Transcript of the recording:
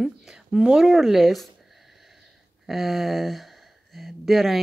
More or less.